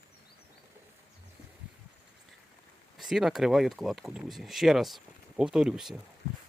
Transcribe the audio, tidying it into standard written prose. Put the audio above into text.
Всі накривають кладку, друзі. Ще раз повторюся.